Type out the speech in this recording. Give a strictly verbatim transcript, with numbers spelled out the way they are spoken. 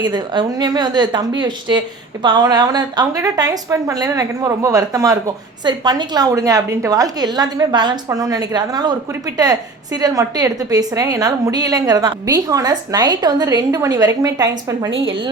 இது உண்மையுமே வந்து தம்பி வச்சுட்டு இப்போ அவனை அவனை அவங்ககிட்ட டைம் ஸ்பெண்ட் பண்ணலன்னு எனக்கு என்னமோ ரொம்ப வருத்தமாக இருக்கும். சரி பண்ணிக்கலாம் விடுங்க அப்படின்ட்டு வாழ்க்கை எல்லாத்தையுமே பேலன்ஸ் பண்ணணும்னு நினைக்கிறேன். அதனால் ஒரு குறிப்பிட்ட சீரியல் மட்டும் எடுத்து பேசுகிறேன், என்னால் முடியலைங்கிறதான். Be honest, night வந்து ரெண்டு மணி வரைக்குமே டைம் ஸ்பெண்ட் பண்ணி எல்லா.